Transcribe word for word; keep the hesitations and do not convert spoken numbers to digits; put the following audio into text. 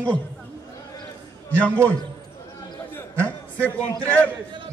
Yango oyo, c'est contraire.